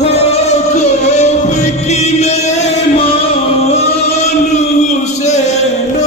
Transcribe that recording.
खूब की मेहमान हुसैन।